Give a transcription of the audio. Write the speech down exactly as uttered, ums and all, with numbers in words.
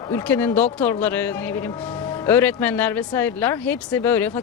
Ülkenin doktorları, ne bileyim öğretmenler vesaireler hepsi böyle.